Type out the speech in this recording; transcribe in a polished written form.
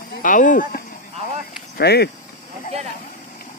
आओ। नहीं।